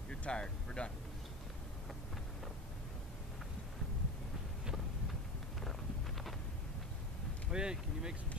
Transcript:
You're tired. We're done. What do you think? Can you make some